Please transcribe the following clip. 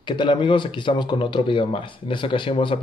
¿Qué tal, amigos? Aquí estamos con otro video más. En esta ocasión vamos a